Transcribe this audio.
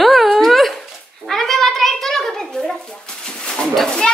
Ahora me va a traer todo lo que he pedido, gracias. Anda.